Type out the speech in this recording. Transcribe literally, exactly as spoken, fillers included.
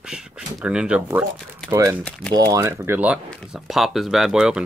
Greninja, go ahead and blow on it for good luck. Let's pop this bad boy open.